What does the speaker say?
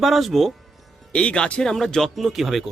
এবার আসবো এই গাছের আমরা যত্ন কিভাবে করব।